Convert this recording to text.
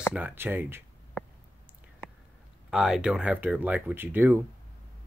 Not change. I don't have to like what you do.